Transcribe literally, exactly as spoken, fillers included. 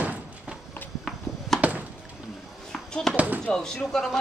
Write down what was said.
ちょっとこっちは後ろから前。